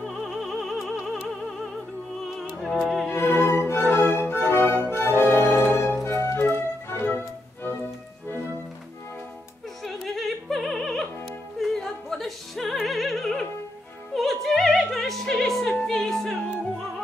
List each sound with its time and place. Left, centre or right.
0.0 s music: centre
2.8 s music: centre
3.2 s music: left
9.8 s opera: centre